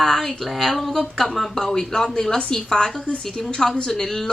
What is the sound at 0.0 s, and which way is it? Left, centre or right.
A woman's voice, centre.